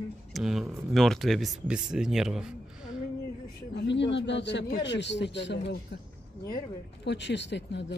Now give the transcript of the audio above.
Мертвые, без нервов. А мені ж ще в А мені треба зубах надо оце нерви почистити, поудаляти. Самвелка. Нерви? Почистити треба.